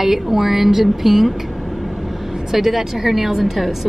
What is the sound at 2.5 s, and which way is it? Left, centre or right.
A woman's voice, centre.